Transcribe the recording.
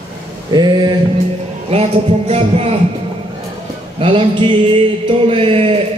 Lako Pongkapa, nalangki tole.